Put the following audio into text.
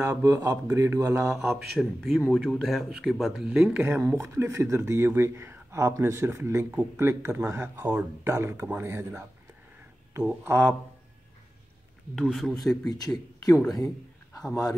अब अपग्रेड वाला ऑप्शन भी मौजूद है। उसके बाद लिंक है मुख्तलिफ इधर दिए हुए, आपने सिर्फ लिंक को क्लिक करना है और डॉलर कमाने हैं जनाब। तो आप दूसरों से पीछे क्यों रहें? हमारी।